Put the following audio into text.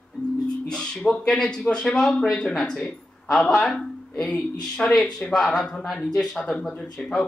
শিবজ্ঞানে জীবসেবাও প্রয়োজন আছে, আবার এই ঈশ্বরের সেবা আরাধনা, নিজের সাধন ভজন সেটাও।